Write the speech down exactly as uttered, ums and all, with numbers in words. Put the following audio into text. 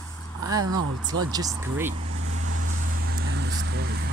I don't know, it's like just great. End of story.